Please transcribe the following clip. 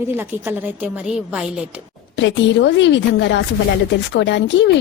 Lucky colour అయితే మరి violet. ప్రతిరోజు ఈ విధంగా రాశి ఫలాలు తెలుసుకోవడానికి.